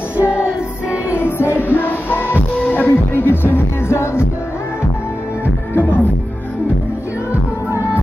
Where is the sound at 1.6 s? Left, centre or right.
Left.